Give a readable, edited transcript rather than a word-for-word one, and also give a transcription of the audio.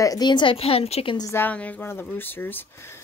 The inside pen of chickens is out, and there's one of the roosters.